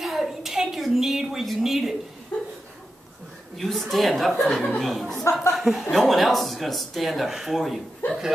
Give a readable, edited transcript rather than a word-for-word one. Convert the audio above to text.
You take your need where you need it. You stand up for your needs. No one else is going to stand up for you. Okay.